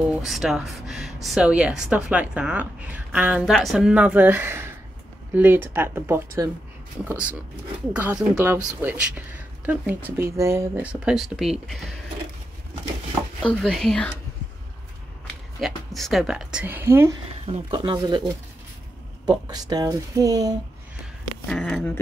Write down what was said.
Stuff. So yeah, stuff like that. And that's another lid at the bottom. I've got some garden gloves which don't need to be there. They're supposed to be over here. Yeah, let's go back to here, and I've got another little box down here, and